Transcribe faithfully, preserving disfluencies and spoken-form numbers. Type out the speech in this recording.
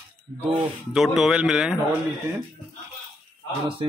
दो दो टॉवेल मिले हैं। टॉवल मिलते हैं, दोनों सेम।